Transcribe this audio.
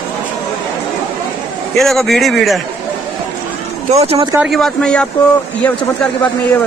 ये देखो भीड़ ही भीड़ है। तो चमत्कार की बात मैं ये आपको, ये चमत्कार की बात मैं ये।